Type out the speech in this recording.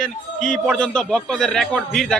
কি পর্যন্ত ভক্তদের রেকর্ড ভিড়।